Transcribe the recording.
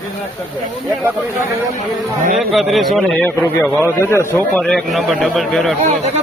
3101 રૂપિયા ભાવ છે. સુપર એક number double parrot.